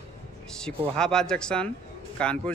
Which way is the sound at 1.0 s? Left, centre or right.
Centre.